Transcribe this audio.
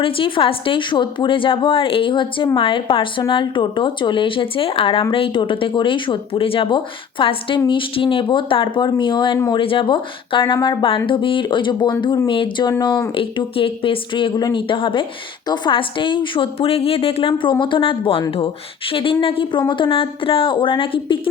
করেছি ফার্স্টেই সোদপুরে যাব, আর এই হচ্ছে মায়ের পার্সোনাল টোটো চলে এসেছে, আর আমরা এই টোটোতে করেই সোদপুরে যাব। ফার্স্টে মিষ্টি নেব, তারপর মিও অ্যান্ড মোড়ে যাব, কারণ আমার বান্ধবীর ওই যে বন্ধুর মেয়ের জন্য একটু কেক পেস্ট্রি এগুলো নিতে হবে। তো ফার্স্টেই সোদপুরে গিয়ে দেখলাম প্রমথনাথ বন্ধ। সেদিন নাকি প্রমথনাথরা ওরা নাকি পিকনিক।